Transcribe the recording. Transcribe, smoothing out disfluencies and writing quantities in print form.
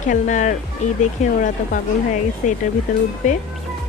খেলনার এই দেখে ওরা তো পাগল হয়ে গেছে, এটার ভিতরে উঠবে।